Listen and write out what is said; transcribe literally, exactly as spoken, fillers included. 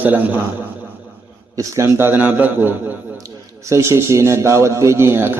စလမ်ဟာ အစ္စလာမ်သာသနာဘက်ကို စိတ်ရှိရှိနဲ့ ဒါဝတ်ပေးခြင်းရဲ့အခ